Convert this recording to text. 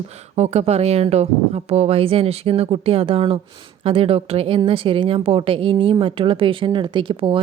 ഒക്കെ പറയാണ്ടോ. അപ്പോൾ വൈജ അന്വേഷിക്കുന്ന കുട്ടി അതാണോ? അതെ ഡോക്ടറെ. എന്നാൽ ശരി, ഞാൻ പോട്ടെ, ഇനിയും മറ്റുള്ള പേഷ്യൻറ്റിൻ്റെ അടുത്തേക്ക് പോകാൻ.